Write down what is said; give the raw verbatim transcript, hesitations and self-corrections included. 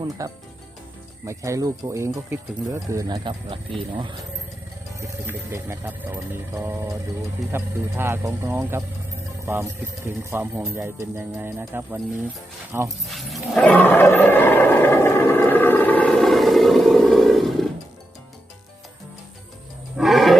ครับ ไม่ใช่ลูกตัวเองก็คิดถึงเหลือเกินนะครับลักกี้เนาะ คิดถึงเด็กๆนะครับ ตอนนี้ก็ดูที่ครับดูท่าของน้องครับ ความคิดถึงความห่วงใยเป็นยังไงนะครับ วันนี้เอา